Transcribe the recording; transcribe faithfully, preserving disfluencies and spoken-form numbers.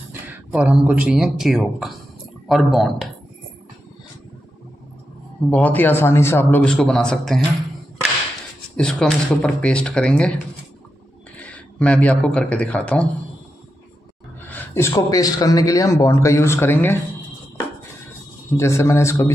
और हमको चाहिए के हुक और बॉन्ड। बहुत ही आसानी से आप लोग इसको बना सकते हैं। इसको हम इसके ऊपर पेस्ट करेंगे। मैं अभी आपको करके दिखाता हूँ। इसको पेस्ट करने के लिए हम बॉन्ड का यूज़ करेंगे। जैसे मैंने इसको अभी।